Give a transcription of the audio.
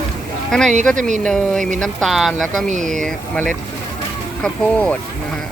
ข้างในนี้ก็จะมีเนย มีน้ำตาล แล้วก็มีเมล็ด ข้าวโพดนะฮะ